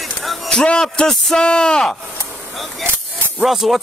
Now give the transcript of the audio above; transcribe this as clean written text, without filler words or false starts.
Drop the saw! Russell, what?